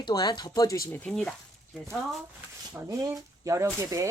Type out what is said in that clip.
동안 덮어주시면 됩니다. 그래서 저는 여러 겹의